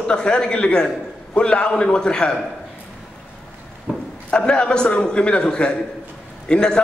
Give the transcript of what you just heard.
خارج اللجان كل عون وترحاب. أبناء مصر المقيمين في الخارج، إن.